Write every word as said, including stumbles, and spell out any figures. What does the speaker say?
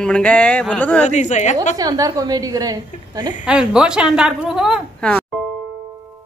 बन गए बोलो तो। बहुत शानदार कॉमेडी करे है ना, बहुत शानदार गुरु हो। हाँ।